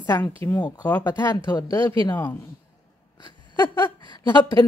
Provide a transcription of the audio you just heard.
สั่งขี้มูก ขอประทานโทษเด้อพี่น้อง ลาวเป็น